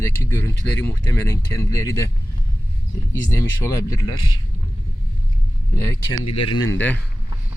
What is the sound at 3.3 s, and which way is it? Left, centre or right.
Speech, centre.